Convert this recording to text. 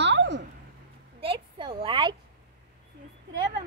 Deixe seu like, se inscreva.